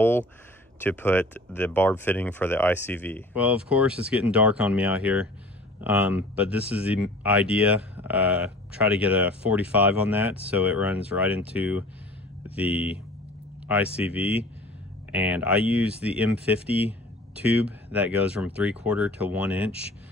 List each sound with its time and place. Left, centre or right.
0.7 s speech: centre
12.6 s speech: centre
13.9 s speech: centre